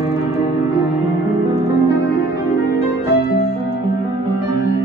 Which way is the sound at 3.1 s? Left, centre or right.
Left.